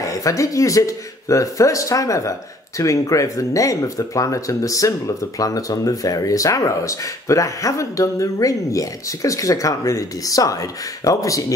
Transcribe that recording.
I did use it for the first time ever to engrave the name of the planet and the symbol of the planet on the various arrows, but I haven't done the ring yet, because I can't really decide. Obviously it